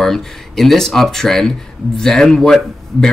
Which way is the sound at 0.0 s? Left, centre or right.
Centre.